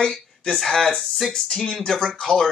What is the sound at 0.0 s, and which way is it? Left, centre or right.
A man's voice, centre.